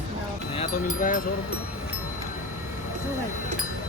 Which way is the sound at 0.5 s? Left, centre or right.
Left.